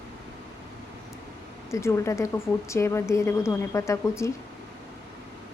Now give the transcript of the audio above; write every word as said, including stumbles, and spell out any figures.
তো ঝোলটা দেখো ফুটছে, এবার দিয়ে দেবো ধনে পাতা কুচি।